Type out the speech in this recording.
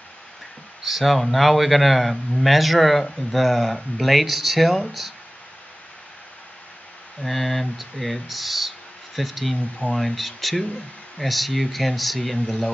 So now we're gonna measure the blade tilt, and it's 15.2, as you can see in the lower.